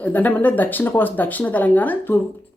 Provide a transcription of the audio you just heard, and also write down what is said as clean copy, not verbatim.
అంటే దక్షిణ తెలంగాణ, తూర్పు.